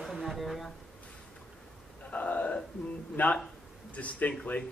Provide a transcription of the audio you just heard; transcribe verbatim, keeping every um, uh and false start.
In that area? Uh, n- not distinctly.